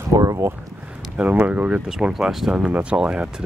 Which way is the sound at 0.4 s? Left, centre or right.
Right.